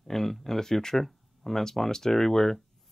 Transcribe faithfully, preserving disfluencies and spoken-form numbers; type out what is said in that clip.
in, in the future, a men's monastery where.